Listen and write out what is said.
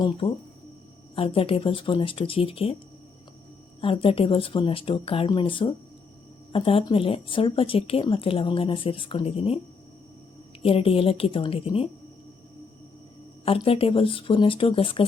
ಸೋಂಪು, ಅರ್ಧ ಟೇಬಲ್ ಸ್ಪೂನಷ್ಟು ಜೀರಿಗೆ, ಅರ್ಧ ಟೇಬಲ್ ಸ್ಪೂನಷ್ಟು ಕಾಳುಮೆಣಸು. ಅದಾದಮೇಲೆ ಸ್ವಲ್ಪ ಚಕ್ಕೆ ಮತ್ತು ಲವಂಗನ ಸೇರಿಸ್ಕೊಂಡಿದ್ದೀನಿ. 2 ಏಲಕ್ಕಿ ತೊಗೊಂಡಿದ್ದೀನಿ. ಅರ್ಧ ಟೇಬಲ್ ಸ್ಪೂನಷ್ಟು ಗಸಗಸೆ.